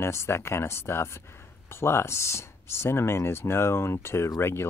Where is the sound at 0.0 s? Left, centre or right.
Left.